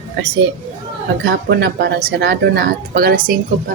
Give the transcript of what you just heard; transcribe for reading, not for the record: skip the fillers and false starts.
Kasi paghapon na parang sarado na at pag alas 5 pa.